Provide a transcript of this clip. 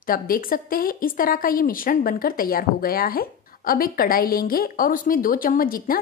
तो आप देख सकते हैं इस तरह का ये मिश्रण बनकर तैयार हो गया है। अब एक कढ़ाई लेंगे और उसमें 2 चम्मच जितना